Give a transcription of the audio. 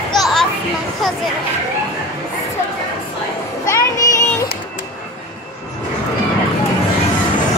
Go ask my cousin. Fanny!